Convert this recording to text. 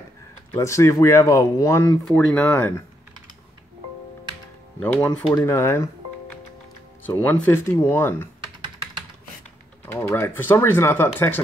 Let's see if we have a 149. No 149. So 151. All right. For some reason, I thought Texan